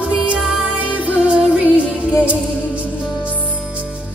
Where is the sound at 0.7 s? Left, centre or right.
Right.